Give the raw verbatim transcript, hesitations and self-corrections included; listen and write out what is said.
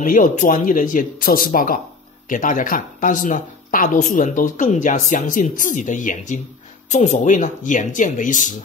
我们也有专业的一些测试报告给大家看，但是呢，大多数人都更加相信自己的眼睛。正所谓呢，眼见为实。